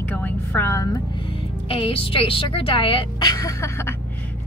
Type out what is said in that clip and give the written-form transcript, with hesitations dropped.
Going from a straight sugar diet.